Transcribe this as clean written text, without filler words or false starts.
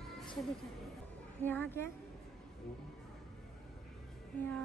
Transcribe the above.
अच्छा दिखा। यहाँ क्या? यहाँ।